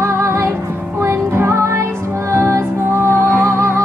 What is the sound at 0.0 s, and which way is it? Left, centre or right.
Music, right.